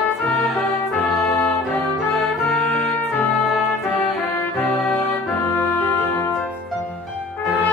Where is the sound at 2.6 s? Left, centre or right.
Centre.